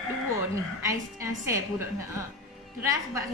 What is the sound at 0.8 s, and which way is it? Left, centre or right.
Speech, centre.